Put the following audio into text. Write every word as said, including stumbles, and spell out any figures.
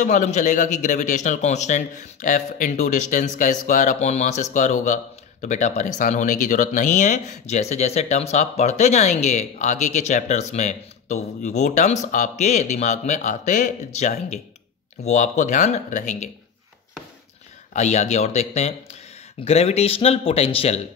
मालूम चलेगा कि gravitational constant F into distance का square upon mass square होगा? तो बेटा परेशान होने की जरूरत नहीं है, जैसे जैसे टर्म्स आप पढ़ते जाएंगे आगे के चैप्टर्स में तो वो टर्म्स आपके दिमाग में आते जाएंगे, वो आपको ध्यान रहेंगे। आइए आगे और देखते हैं। Gravitational potential.